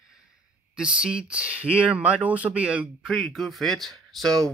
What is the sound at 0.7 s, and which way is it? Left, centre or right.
Speech, centre.